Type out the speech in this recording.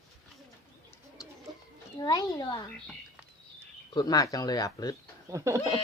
พูดมากจังเลยอ่ะปลึด